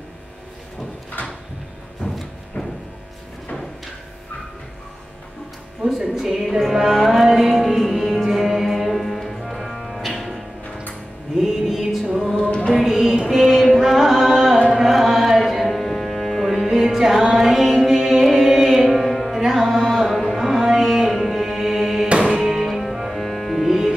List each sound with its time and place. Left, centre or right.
1.2 s a sound: left
2.1 s music: centre
6.1 s music: centre
12.4 s music: left
12.7 s a sound: centre
13.2 s music: centre
20.1 s music: centre
20.3 s music: centre
20.8 s music: centre